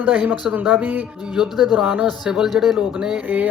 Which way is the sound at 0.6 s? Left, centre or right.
Right.